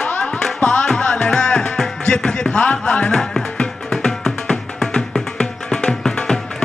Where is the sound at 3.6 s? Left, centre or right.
Centre.